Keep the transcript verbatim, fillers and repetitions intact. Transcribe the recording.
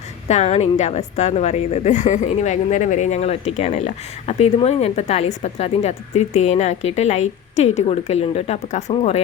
ഇതാണ് എന്റെ അവസ്ഥ എന്ന് പറയുന്നത്. ഇനി വൈകുന്നേരം വരെ ഞങ്ങൾ ഒറ്റയ്ക്കാണല്ലോ. അപ്പോൾ ഇതുപോലെ ഞാനിപ്പോൾ താലീസ് പത്രാതിന്റെ അകത്ത് ഇത്തിരി തേനാക്കിയിട്ട് ലൈറ്റായിട്ട് കൊടുക്കലുണ്ട് കേട്ടോ. അപ്പോൾ കഫം കുറേ.